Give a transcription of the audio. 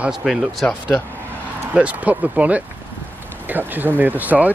Has been looked after. Let's pop the bonnet. Catches on the other side.